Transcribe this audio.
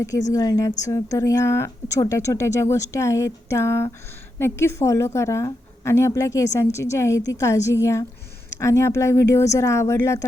केस गळण्याचं. तर ह्या छोट्या छोट्या ज्या गोष्टी आहेत त्या नक्की फॉलो करा आणि आपल्या केसांची जी आहे ती काळजी घ्या. आणि आपला व्हिडिओ जर आवडला तर.